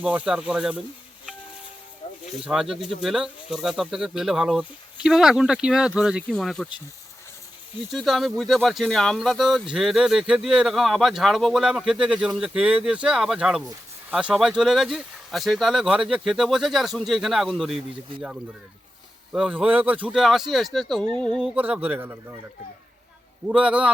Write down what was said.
ব্যবস্থা আর করা যাবে না। এই সাহায্য কিছু পেলে সরকার তরফ থেকে পেলে ভালো হতো। কিভাবে আগুনটা কিভাবে ধরেছে কি মনে করছেন? কিছুই তো আমি বুঝতে পারছি না। আমরা তো ঝেড়ে রেখে দিয়ে এরকম আবার ঝাড়বো বলে আমরা খেতে গেছিলাম, যে খেয়ে দিয়ে এসে আবার ঝাড়বো, আর সবাই চলে গেছি। আর সেই তাহলে ঘরে যে খেতে বসেছে আর শুনছি এখানে আগুন ধরিয়ে দিয়েছে, কি আগুন ধরে গেছে। তো হয়ে হয়ে করে ছুটে আসি, আসতে আসতে হু হু হু করে সব ধরে গেল একদম। এটার থেকে পুরো একদম।